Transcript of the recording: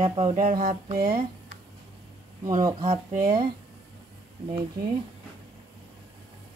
ꯄꯥꯎꯗꯔ ꯍꯥꯞꯄꯦ, ꯃꯣꯔꯣꯛ ꯍꯥꯞꯄꯦ, ꯑꯗꯩꯗꯤ꯫